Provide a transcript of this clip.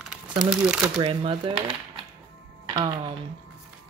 Some of you, it's a grandmother.